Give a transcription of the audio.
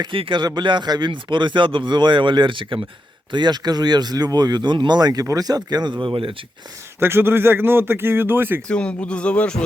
Який каже, бляха, він з поросят обзиває валерчиками. То я ж кажу, я ж з любов'ю. Ну, маленькі поросятки, я називаю валерчик. Так що, друзі, ну от такий відосик, цьому буду завершувати.